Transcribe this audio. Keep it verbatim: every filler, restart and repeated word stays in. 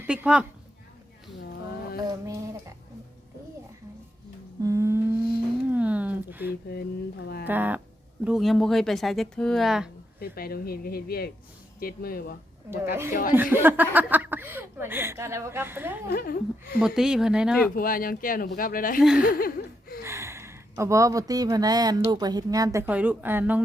ติ๊กพร้อม เออแม่แล้วก็เตี้ยให้ อืม ปกติเพิ่นเพราะว่า ก็ลูกยังบ่เคยไปไสจักเทื่อ เคยไปโรงเรียนก็เฮ็ดเวียกเจ็ดมื้อบ่บ่กลับจอด มาเรียนกันแล้วบ่กลับไปเลย บ่ตีเพิ่นได้เนาะ ถือผู้ว่ายังแก้วหนูบ่กลับเลยได้ เอาบ่บ่ตีเพิ่นได้อันลูกไปเฮ็ดงานแต่ข่อยลูกอ่าน้อง